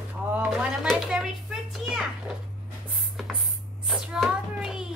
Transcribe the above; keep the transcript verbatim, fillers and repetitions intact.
Oh, one of my favorite fruit here. Strawberry.